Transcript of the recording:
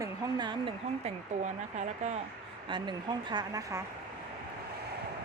1ห้องน้ำ1ห้องแต่งตัวนะคะ แล้วก็1ห้องพระนะคะ